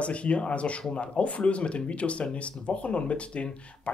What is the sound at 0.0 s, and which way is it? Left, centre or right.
Speech, left.